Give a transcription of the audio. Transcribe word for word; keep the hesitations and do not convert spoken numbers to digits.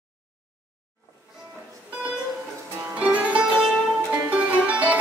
(no speech)